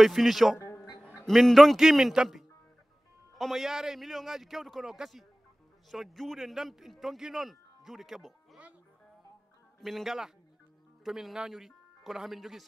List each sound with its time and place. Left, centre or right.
0.0 s a man's voice: centre
9.8 s a man's voice: centre